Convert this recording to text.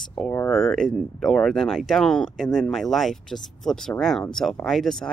or then I don't, and then my life just flips around. So if I decide